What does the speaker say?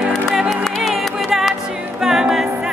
Never live without you by my side.